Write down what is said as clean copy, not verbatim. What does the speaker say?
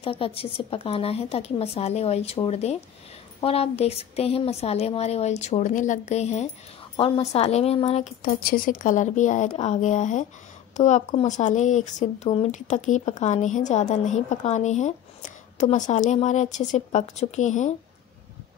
तक अच्छे से पकाना है ताकि मसाले ऑयल छोड़ दें। और आप देख सकते हैं मसाले हमारे ऑयल छोड़ने लग गए हैं और मसाले में हमारा कितना अच्छे से कलर भी आ गया है। तो आपको मसाले 1 से 2 मिनट तक ही पकाने हैं, ज़्यादा नहीं पकाने हैं। तो मसाले हमारे अच्छे से पक चुके हैं।